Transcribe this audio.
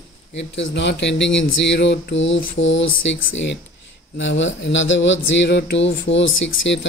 It is not ending in 0, 2, 4, 6, 8. Now, in other words, 0, 2, 4, 6, 8.